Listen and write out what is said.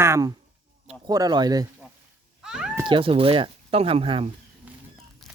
าม โคตรอร่อยเลย เขียวเสวยอ่ะ ต้องหำหาม